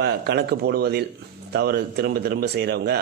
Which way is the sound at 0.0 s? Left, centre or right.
Right.